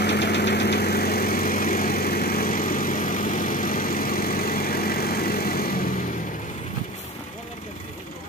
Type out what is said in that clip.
(no speech)